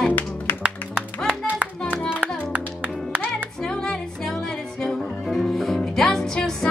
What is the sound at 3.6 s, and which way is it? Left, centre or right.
Music, centre.